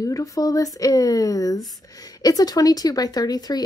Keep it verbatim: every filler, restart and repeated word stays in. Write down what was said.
Beautiful this is. It's a twenty-two by thirty-three.